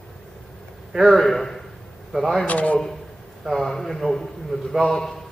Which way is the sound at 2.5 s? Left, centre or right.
Left.